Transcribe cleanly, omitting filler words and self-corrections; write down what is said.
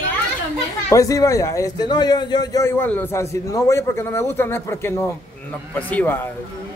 Pues sí, vaya, no, yo igual, o sea, si no voy es porque no me gusta, no es porque no, pues sí, va.